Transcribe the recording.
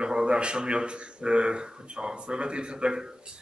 Haladása miatt, hogyha felvetíthetek.